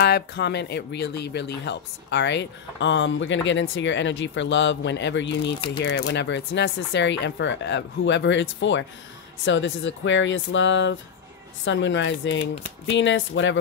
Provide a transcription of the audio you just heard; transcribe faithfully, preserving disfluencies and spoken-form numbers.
Comment, it really, really helps. All right. Um, we're gonna get into your energy for love whenever you need to hear it, whenever it's necessary, and for uh, whoever it's for. So this is Aquarius love, Sun, Moon, Rising, Venus, whatever.